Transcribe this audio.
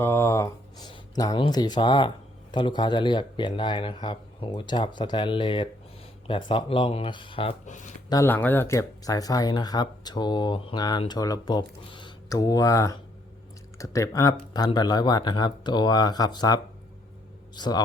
ก็ หนังสีฟ้าถ้าลูกค้าจะเลือกเปลี่ยนได้นะครับ หูจับสแตนเลส แบบเซาะร่องนะครับ ด้านหลังก็จะเก็บสายไฟนะครับ โชว์งานโชว์ระบบ ตัว step up 1,800 วัตต์นะครับ ตัวขับ sub